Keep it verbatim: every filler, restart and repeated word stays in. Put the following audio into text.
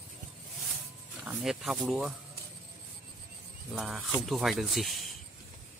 Ăn hết thóc lúa là không thu hoạch được gì.